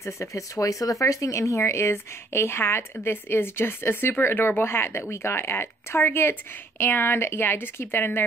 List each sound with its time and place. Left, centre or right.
0.0 s speech: left